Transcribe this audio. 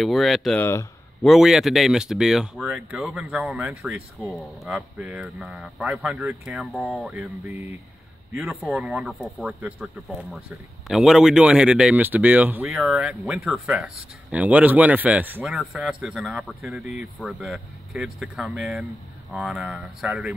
We're at the, where are we at today, Mr. Bill? We're at Govans Elementary School up in 500 Campbell in the beautiful and wonderful 4th District of Baltimore City. And what are we doing here today, Mr. Bill? We are at Winterfest. And what is Winterfest? Winterfest is an opportunity for the kids to come in on a Saturday